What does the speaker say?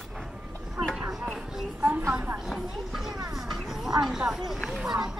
会场内为单方向前进，请您按照指示牌。